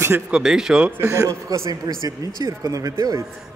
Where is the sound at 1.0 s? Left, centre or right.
Right.